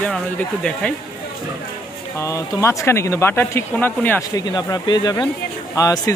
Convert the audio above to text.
আমরা যদি একটু দেখাই, তো মাঝখানে কিন্তু বাটার ঠিক কোনাকুনি আসলে কিন্তু আপনারা পেয়ে যাবেন।